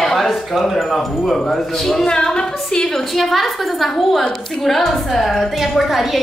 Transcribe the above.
Várias câmeras na rua, vários negócios. Não, não é possível. Tinha várias coisas na rua, segurança, tem a portaria.